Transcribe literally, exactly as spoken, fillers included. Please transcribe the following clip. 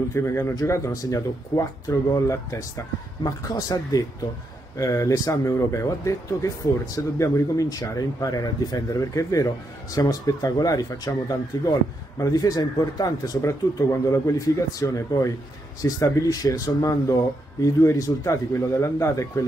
L'ultimo che hanno giocato hanno segnato quattro gol a testa. Ma cosa ha detto eh, l'esame europeo? Ha detto che forse dobbiamo ricominciare a imparare a difendere, perché è vero, siamo spettacolari, facciamo tanti gol, ma la difesa è importante soprattutto quando la qualificazione poi si stabilisce sommando i due risultati, quello dell'andata e quello